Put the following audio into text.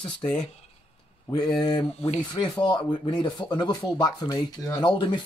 To stay. We need 3 or 4. We need another full back for me, an holding midfielder.